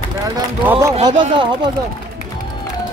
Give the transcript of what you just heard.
Haba, haba za, haba za.